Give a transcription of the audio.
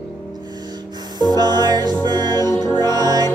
Fires burn bright.